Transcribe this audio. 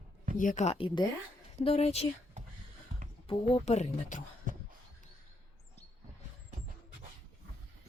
Яка іде, до речі, по периметру.